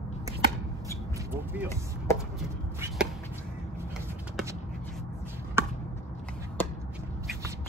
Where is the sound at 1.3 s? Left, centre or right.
Centre.